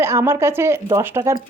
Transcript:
আমার কাছে 10 টাকার।